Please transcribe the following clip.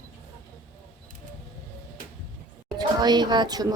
저희가 주문.